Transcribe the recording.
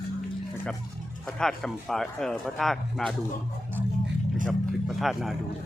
นะครับพระธาตุจำปาพระธาตุนาดูน นะครับเป็นพระธาตุนาดูน